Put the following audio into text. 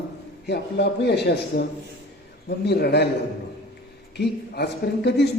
हे आपलं अपयश असतं. मग मी रडायला लागलो की आजपर्यंत कधीच.